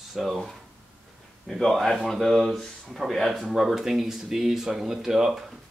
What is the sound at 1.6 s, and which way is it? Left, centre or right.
Speech, centre.